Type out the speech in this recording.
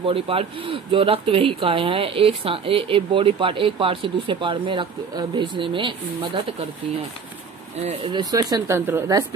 Body part जो रक्त वाहिकाएं हैं एक बॉडी पार्ट एक पार्ट से दूसरे पार्ट में रक्त भेजने में मदद करती हैं। श्वसन तंत्र।